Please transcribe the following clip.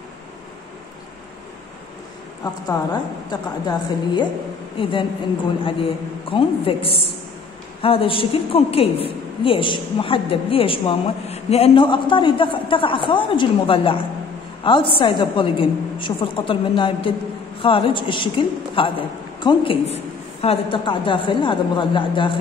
أقطاره تقع داخلية، إذا نقول عليه convex. هذا الشكل concave. ليش محدب؟ ليش ماما؟ لأنه أقطاره تقع خارج المضلع، outside the polygon. شوف القطر منه يمتد خارج الشكل، هذا concave. هذا تقع داخل، هذا مضلع داخل.